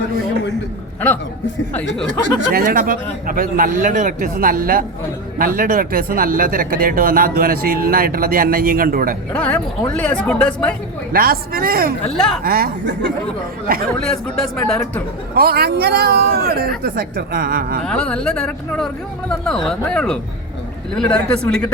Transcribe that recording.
ആണോ? അയ്യോ. ഞാൻ ചേട്ടാ, അപ്പൊ നല്ല ഡയറക്ടേഴ്സ്, നല്ല നല്ല ഡയറക്ടേഴ്സ്, നല്ല തിരക്കഥയായിട്ട് വന്ന അധ്വാനശീലനായിട്ടുള്ള ധ്യാനം ഇനിയും കണ്ടുകൂടെ? എടാ, I am only as good as my last film. അല്ല, only as good as my director. ഓ, അങ്ങനെ ഡയറക്ടർ സെക്ടർ. ആ ആ ആ നാളെ നല്ല ഡയറക്ടറിനോട് വർക്ക് നമ്മൾ നന്നാവും, എന്നേ ഉള്ളൂ. വലിയ വലിയ ഡയറക്ടേഴ്സ് വിളിക്കട്ടെ.